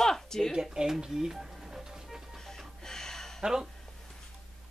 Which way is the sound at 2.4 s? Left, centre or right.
Centre.